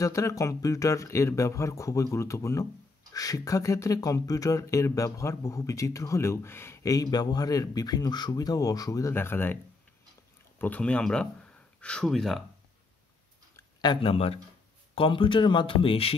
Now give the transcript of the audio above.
যাত্রায় কম্পিউটার এর ব্যবহার খুবই গুরুত্বপূর্ণ। শিক্ষাক্ষেত্রে কম্পিউটার এর ব্যবহার বহু বিচিত্র হলেও এই ব্যবহারের বিভিন্ন সুবিধা ও অসুবিধা দেখা দেয়। প্রথমে আমরা সুবিধা। 1 নম্বর, কম্পিউটারের মাধ্যমে।